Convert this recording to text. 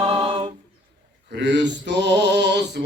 Христос.